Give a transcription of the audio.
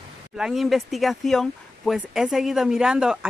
Plan investigación, pues he seguido mirando.